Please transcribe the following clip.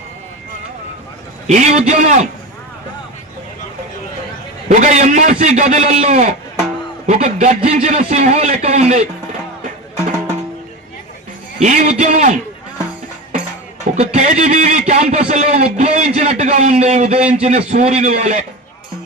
ఈ ఉద్యమం ఒక ఎంఆర్సి గదులలో ఒక గర్జించిన సింహం లెక్క ఉంది. ఈ ఉద్యమం ఒక కేజీబీవీ క్యాంపస్ లో ఉద్భవించినట్టుగా ఉంది, ఉదయించిన సూర్యుని వలె.